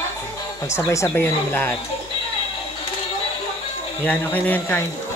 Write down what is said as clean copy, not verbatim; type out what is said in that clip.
Pagsabay-sabay yun yung lahat. Yan, okay na yan, Kai.